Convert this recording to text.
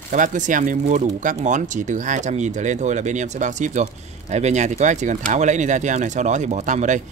Các bác cứ xem đi, mua đủ các món chỉ từ 200.000 trở lên thôi là bên em sẽ bao ship rồi. Đấy, về nhà thì các bác chỉ cần tháo cái lẫy này ra cho em này, sau đó thì bỏ tăm vào đây.